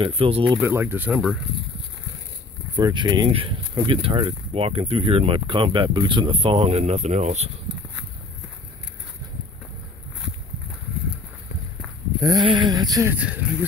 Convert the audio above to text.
It feels a little bit like December for a change. I'm getting tired of walking through here in my combat boots and a thong and nothing else. That's it. I guess.